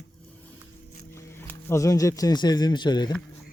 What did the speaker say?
Az önce hep seni sevdiğimi söyledim.